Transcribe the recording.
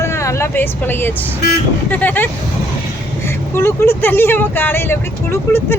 நல்லா பேசி பழகியாச்சு. குளு குளு தண்ணியம்மா காலையில் எப்படி குளு குளு தண்ணி.